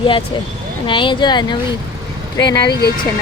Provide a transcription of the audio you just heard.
ગયા છે. અને અહીંયા જો આ નવી ટ્રેન આવી ગઈ છે.